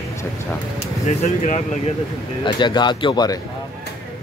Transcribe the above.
अच्छा। जैसे भी ग्राहक लग गया तो। अच्छा, ग्राहक के ऊपर है।